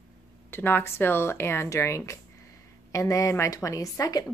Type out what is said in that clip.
to Knoxville and drank. And then my 22nd